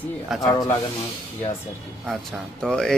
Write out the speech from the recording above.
আচ্ছা, আরো লাগানো ইয়ে আছে আর কি। আচ্ছা, তো।